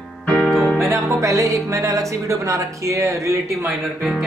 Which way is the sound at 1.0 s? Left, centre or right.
Right.